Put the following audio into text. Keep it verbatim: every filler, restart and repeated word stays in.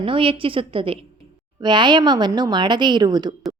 ಹೆಚ್ಚಿಸುತ್ತದೆ. ವ್ಯಾಯಾಮವನ್ನು ಮಾಡದೇ ಇರುವುದು.